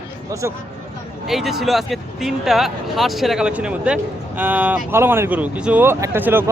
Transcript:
দর্শক, এই যে ছিল আজকে তিনটা হাট সেরা কালেকশনের মধ্যে ভালো মানের গরু কিছু, একটা ছিল।